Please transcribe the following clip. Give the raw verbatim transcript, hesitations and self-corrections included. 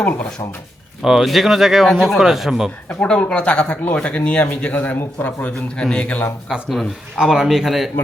করা সম্ভব। ও, যে কোনো জায়গায় মুভ করা সম্ভব। পোর্টেবল করা চাকা থাকলেও এটাকে নিয়ে আমি যেখানে জায়গায় মুভ করা প্রয়োজন সেখানে নিয়ে গেলাম, কাজ করা। আবার আমি এখানে।